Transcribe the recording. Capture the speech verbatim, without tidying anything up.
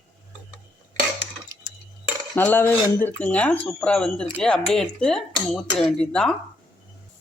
நல்லாவே வெந்திருக்குங்க, சூப்பராக வெந்திருக்கு. அப்படியே எடுத்து நம்ம ஊற்றிட வேண்டியது தான்.